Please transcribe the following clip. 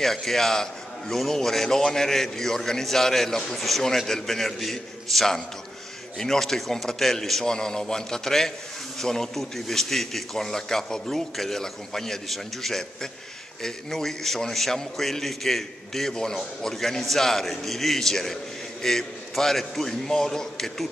Che ha l'onore e l'onere di organizzare la processione del Venerdì Santo. I nostri confratelli sono 93, sono tutti vestiti con la cappa blu che è della Compagnia di San Giuseppe e noi siamo quelli che devono organizzare, dirigere e fare in modo che tutti